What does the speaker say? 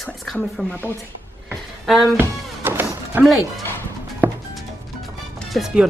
Sweat's coming from my body. I'm late. Let's be honest.